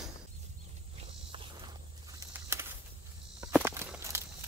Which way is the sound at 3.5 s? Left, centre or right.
Centre.